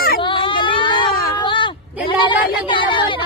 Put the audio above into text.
Wow! $10 lang yan.